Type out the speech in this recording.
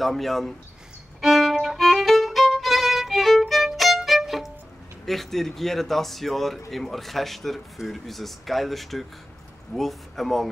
Damian. Ich dirigiere das Jahr im Orchester für unser geiles Stück Wolf Among.